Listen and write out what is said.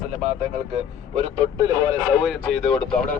വസല്ലം തങ്ങൾക്ക് ഒരു തൊട്ടിൽ പോലെ സൗകര്യം ചെയ്തു കൊടുത്തു. അവിടെ.